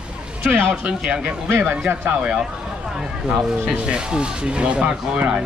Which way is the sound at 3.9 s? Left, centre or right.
Centre.